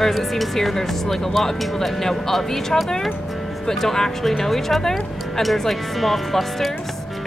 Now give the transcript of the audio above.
Whereas it seems here there's just like a lot of people that know of each other but don't actually know each other, and there's like small clusters.